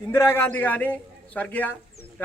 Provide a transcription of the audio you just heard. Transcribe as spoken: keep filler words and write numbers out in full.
ఇందిరాగాంధీ కానీ, స్వర్గీయ.